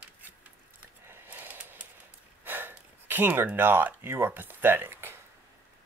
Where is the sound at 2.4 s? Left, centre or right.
Right.